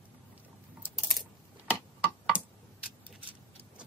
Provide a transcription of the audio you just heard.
(no speech)